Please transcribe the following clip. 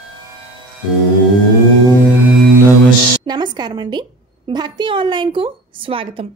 నమస్కారం అండి. భక్తి ఆన్లైన్కు స్వాగతం.